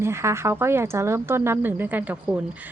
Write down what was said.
นะคะเขาก็อยากจะเริ่มต้นนับหนึ่งด้วยกันกับคุณ